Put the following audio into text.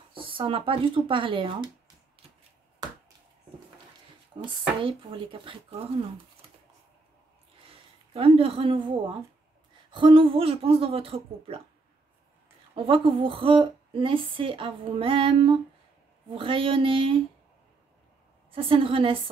Ça n'a pas du tout parlé, hein. Conseil pour les Capricornes. Quand même de renouveau, hein. Renouveau, je pense, dans votre couple. On voit que vous renaissez à vous-même, vous rayonnez. Ça, c'est une renaissance.